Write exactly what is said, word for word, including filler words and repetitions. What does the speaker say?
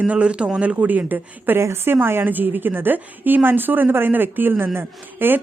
എന്നുള്ളൊരു തോന്നൽ കൂടിയുണ്ട്. ഇപ്പൊ രഹസ്യമായാണ് ജീവിക്കുന്നത്. ഈ മൻസൂർ എന്ന് പറയുന്ന വ്യക്തിയിൽ നിന്ന്.